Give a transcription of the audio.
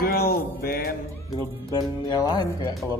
Girl band. Girl band yang lain kayak kalau.